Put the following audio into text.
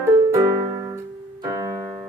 (no speech)